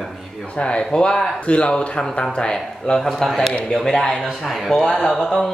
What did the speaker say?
แบบนี้พี่โอ ใช่ เพราะว่าคือเราทำตามใจอะเราทำตามใจอย่างเดียวไม่ได้นะ ใช่ครับ เพราะว่าเราก็ต้อง